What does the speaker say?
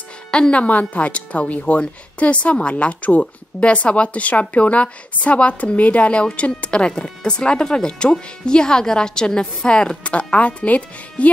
እነማን ታጭተው ይሆን? ትሰማላችሁ። በሰባት ሻምፒዮና ሰባት ሜዳሊያዎችን ጥረግርግ ስላደረገችው የሀገራችን ፈርጥ አትሌት።